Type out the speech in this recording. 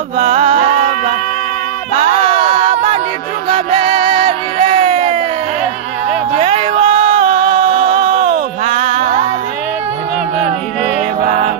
Baba, Baba nditungamirire, Jehovah, nditungamirire Baba.